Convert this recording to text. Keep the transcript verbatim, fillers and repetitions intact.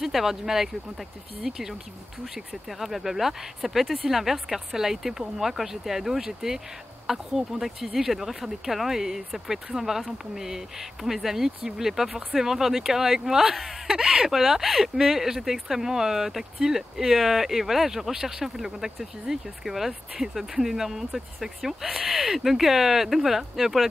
Ensuite, avoir du mal avec le contact physique, les gens qui vous touchent, et cetera, blablabla. Ça peut être aussi l'inverse, car ça l'a été pour moi quand j'étais ado, j'étais accro au contact physique, j'adorais faire des câlins et ça pouvait être très embarrassant pour mes, pour mes amis qui voulaient pas forcément faire des câlins avec moi. Voilà, mais j'étais extrêmement euh, tactile et, euh, et voilà, je recherchais en fait le contact physique parce que voilà, ça donnait énormément de satisfaction. Donc, euh, donc voilà, pour la